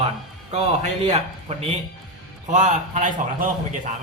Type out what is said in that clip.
ก็ให้เรียกคนนี้ เพราะว่าถ้า ride สองแล้วเพิ่มคงเป็นเกรด3